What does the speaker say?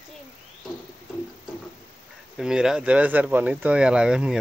Mira, debe ser bonito y a la vez.